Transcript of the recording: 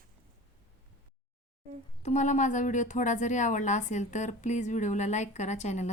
तुम्हाला माझा व्हिडिओ थोडा जरी आवडला असेल तर प्लीज व्हिडिओला लाईक करा, चॅनलला.